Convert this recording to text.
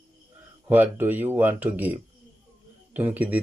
What do you want to give? তুমি কি।